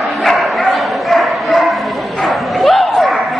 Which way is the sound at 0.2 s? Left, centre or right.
Centre.